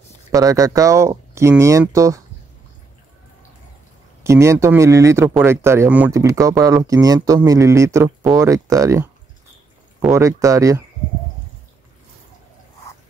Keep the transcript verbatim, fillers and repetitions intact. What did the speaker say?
Para cacao, quinientos, quinientos mililitros por hectárea, multiplicado para los quinientos mililitros por hectárea, por hectárea.